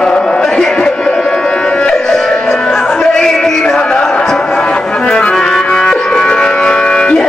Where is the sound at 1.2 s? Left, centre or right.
Centre.